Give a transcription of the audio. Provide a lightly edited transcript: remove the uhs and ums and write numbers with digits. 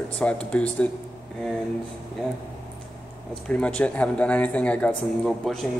So I have to boost it, and yeah, that's pretty much it. Haven't done anything. I got some little bushings.